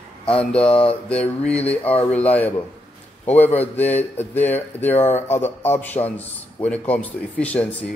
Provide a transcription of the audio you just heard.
And they really are reliable. However, there are other options when it comes to efficiency.